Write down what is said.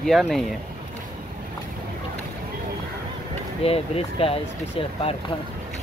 गया नहीं है। ये ब्रिज का स्पेशल पार्क।